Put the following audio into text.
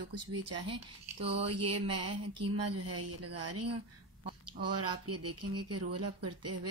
कुछ भी चाहें। तो ये मैं कीमा जो है ये लगा रही हूँ और आप ये देखेंगे कि रोल अप करते हुए।